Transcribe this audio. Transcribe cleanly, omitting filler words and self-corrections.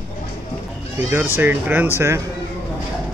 इधर से एंट्रेंस है।